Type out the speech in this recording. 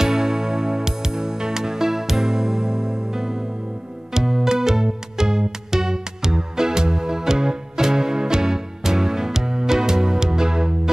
(no speech)